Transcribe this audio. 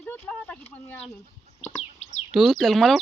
धुतला होता की पण मी आणून. तू धुतलेला मला.